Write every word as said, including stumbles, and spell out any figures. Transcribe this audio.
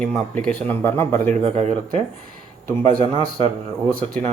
ನಿಮ್ಮ ಅಪ್ಲಿಕೇಶನ್ ನಂಬರ್ನ ಬರೆದಿಡಬೇಕಾಗಿರುತ್ತೆ. ತುಂಬ ಜನ, ಸರ್, ಹೋದ ಸತಿ.